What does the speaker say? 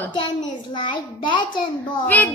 10 is like bat and ball.